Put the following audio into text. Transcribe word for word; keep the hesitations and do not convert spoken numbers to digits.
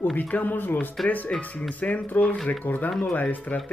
Ubicamos los tres excentros recordando la estrategia.